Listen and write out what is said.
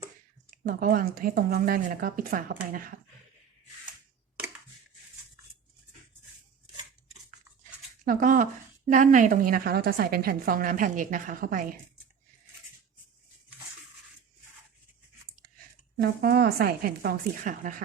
เราก็วางให้ตรงร่องได้เลยแล้วก็ปิดฝาเข้าไปนะคะ แล้วก็ด้านในตรงนี้นะคะ เราจะใส่เป็นแผ่นฟองน้ำแผ่นเล็กนะคะ เข้าไป แล้วก็ใส่แผ่นฟองสีขาวนะคะ